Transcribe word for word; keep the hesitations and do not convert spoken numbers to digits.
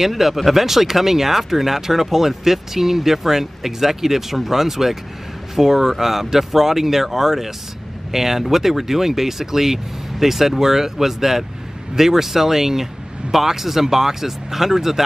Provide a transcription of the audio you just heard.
Ended up eventually coming after Nat Tarnopol and fifteen different executives from Brunswick for um, defrauding their artists. And what they were doing basically, they said, were, was that they were selling boxes and boxes, hundreds of thousands.